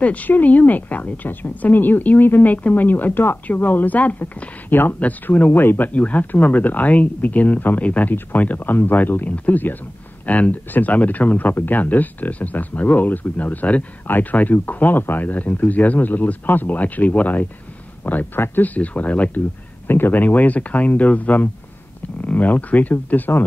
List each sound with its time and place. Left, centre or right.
0.0 s speech: left
4.6 s speech: left
5.9 s speech: left
19.9 s speech: left